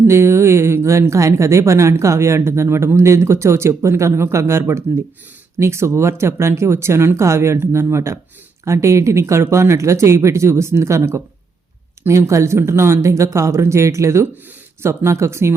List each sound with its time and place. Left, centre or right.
0.0 s speech: right